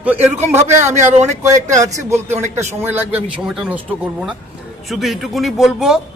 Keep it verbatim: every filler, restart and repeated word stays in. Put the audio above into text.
তো এরকমভাবে আমি আরো অনেক কয়েকটা আছে, বলতে অনেকটা সময় লাগবে, আমি সময়টা নষ্ট করব না, শুধু এইটুকুনি বলবো।